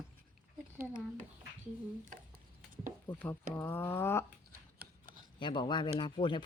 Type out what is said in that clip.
พูดสลามจริง พูดเพราะๆอย่าบอกว่าเวลาพูดให้